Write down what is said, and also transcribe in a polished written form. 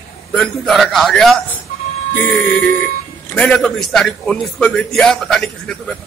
तो इनके द्वारा कहा गया कि मैंने तो 20 तारीख 19 को भेज दिया है, पता नहीं किसने तुम्हें।